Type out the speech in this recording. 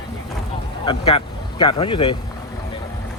อันกาดเขาอยู่ไส